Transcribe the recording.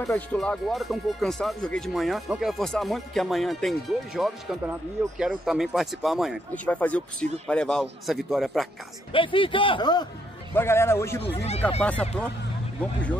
Para titular agora, tô um pouco cansado, joguei de manhã. Não quero forçar muito, porque amanhã tem dois jogos de campeonato e eu quero também participar amanhã. A gente vai fazer o possível para levar essa vitória para casa. Benfica! Bom, galera, hoje luvinha do Capassa Pro. Vamos pro jogo.